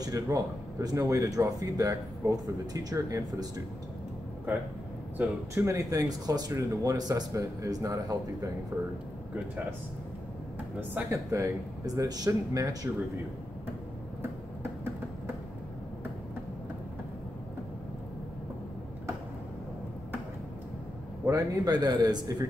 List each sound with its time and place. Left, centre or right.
0.0 s speech: right
4.5 s speech: right
5.5 s speech: right
8.7 s speech: centre
11.1 s speech: right
11.8 s speech: right
21.3 s speech: right